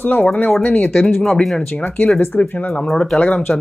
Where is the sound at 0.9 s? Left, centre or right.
Centre.